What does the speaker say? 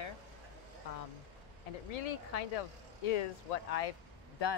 And it really kind of is what I've done.